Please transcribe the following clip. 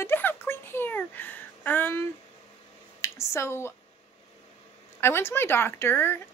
To have clean hair. So I went to my doctor.